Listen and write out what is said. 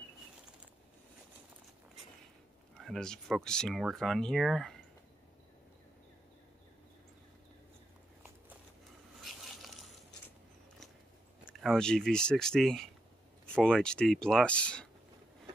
How does focusing work on here? LG V60 Full HD Plus.